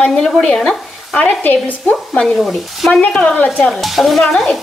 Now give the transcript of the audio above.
മഞ്ഞൾപ്പൊടിയാണ്. 1/2 table spoon മഞ്ഞൾപ്പൊടി. മഞ്ഞ കളറുള്ള അച്ചാറില്ല, അതുകൊണ്ടാണ്.